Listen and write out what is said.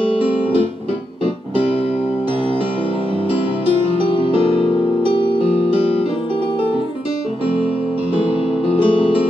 (no speech)